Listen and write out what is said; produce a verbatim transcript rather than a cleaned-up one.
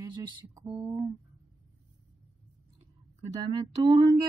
해주시고, 그 다음에 또 한 개.